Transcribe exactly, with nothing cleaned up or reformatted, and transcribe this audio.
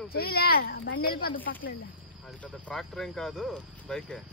చేయలే, బండి వెళ్ళిపోద్ది పక్కన. అది పెద్ద ట్రాక్టర్ ఏం కాదు, బైకే.